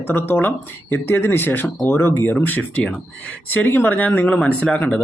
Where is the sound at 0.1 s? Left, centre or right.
Left.